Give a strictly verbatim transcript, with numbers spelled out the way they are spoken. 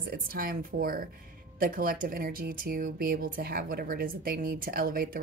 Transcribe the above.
It's time for the collective energy to be able to have whatever it is that they need to elevate the